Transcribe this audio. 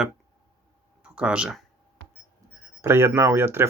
Покаже. Приєднав я три.